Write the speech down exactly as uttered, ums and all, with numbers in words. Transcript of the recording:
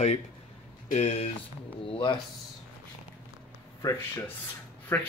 Pipe is less frictious. Friction.